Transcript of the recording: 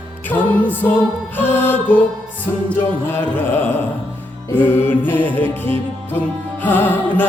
겸손하고 순종하라. 은혜 깊은 하나님.